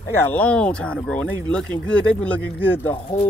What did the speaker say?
They got a long time to grow, and they looking good. They've been looking good the whole